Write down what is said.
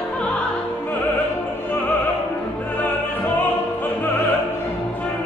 Mais au moins, la maison.